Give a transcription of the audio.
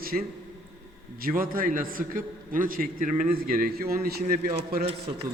İçin civatayla sıkıp bunu çektirmeniz gerekiyor. Onun için de bir aparat satılıyor.